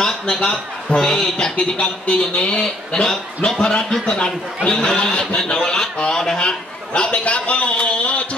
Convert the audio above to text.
รัตน์นะครับที่จัดกิจกรรมดีอย่างนี้นะครับ นพรัตน์ยุทธนันท์ นวรัตน์ อ๋อนะฮะ รับเลยครับโอ้โห